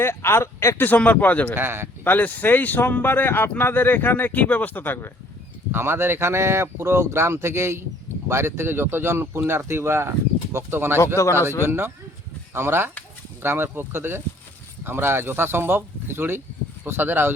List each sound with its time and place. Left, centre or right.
0.0 s speech: left
0.9 s speech: centre
1.5 s speech: right
2.0 s speech: left
5.7 s speech: right
11.2 s speech: left
11.6 s speech: right